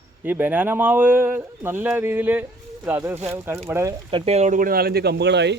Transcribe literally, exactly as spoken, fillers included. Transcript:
ഈ ബനാന മാവ് നല്ല രീതിയിൽ അത് ഇവിടെ കട്ട് ചെയ്തതോടുകൂടി നാലഞ്ച് കമ്പുകളായി.